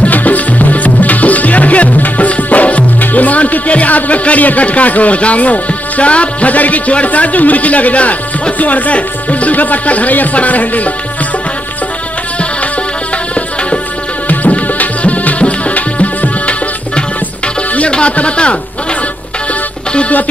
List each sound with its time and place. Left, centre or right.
0.0 s music: left
14.3 s music: left
17.7 s speech: left